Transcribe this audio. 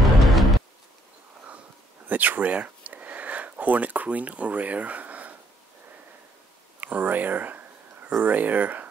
That's rare. Hornet Queen, rare. Rare. Rare.